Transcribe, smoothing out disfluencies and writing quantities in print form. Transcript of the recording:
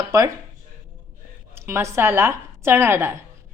आपण मसाला चणा डाळ.